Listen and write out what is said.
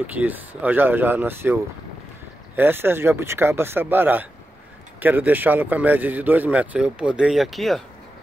Quis. Ó, já nasceu. Essa é a jabuticaba sabará. Quero deixá-la com a média de 2 metros. Eu podei aqui, ó.